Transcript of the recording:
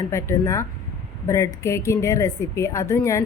പറ്റുന്ന ബ്രെഡ് കേക്കിന്റെ റെസിപ്പി. അതും ഞാൻ.